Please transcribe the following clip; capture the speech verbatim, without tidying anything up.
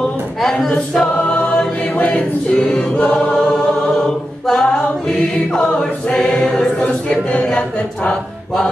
And the stormy winds to blow, while we poor sailors go skipping at the top. While